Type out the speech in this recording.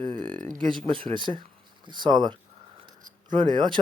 gecikme süresi sağlar. Röleyi açar.